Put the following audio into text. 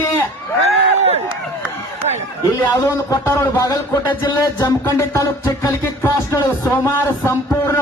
ಇಲ್ಲಿ ಯಾವುದೋ ಒಂದು ಕೊಟ್ಟಾರ ನೋಡಿ, ಬಾಗಲಕೋಟೆ ಜಿಲ್ಲೆ ಜಮಖಂಡಿ ತಾಲೂಕು ಚಿಕ್ಕಲ್ಕಿ ಕ್ರಾಸ್ ಸೋಮವಾರ ಸಂಪೂರ್ಣ.